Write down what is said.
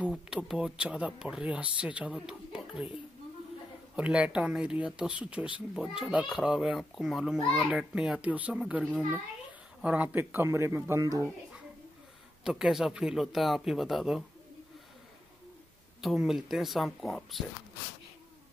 धूप तो बहुत ज़्यादा पड़ रही है, हद से ज़्यादा धूप पड़ रही है और लाइट आ नहीं रही है, तो सिचुएशन बहुत ज़्यादा ख़राब है। आपको मालूम होगा लाइट नहीं आती उस समय गर्मियों में, और आप एक कमरे में बंद हो तो कैसा फील होता है आप ही बता दो। तो मिलते हैं शाम को आपसे।